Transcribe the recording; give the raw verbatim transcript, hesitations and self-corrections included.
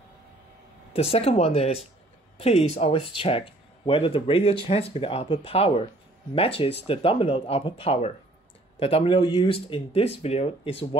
The second one is, please always check whether the radio transmitter output power matches the domino output power. The domino used in this video is one.